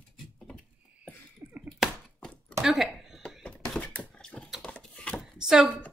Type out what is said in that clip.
Okay. So